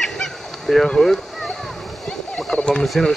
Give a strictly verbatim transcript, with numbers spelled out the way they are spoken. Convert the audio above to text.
اليهود. نقربوا مزيان.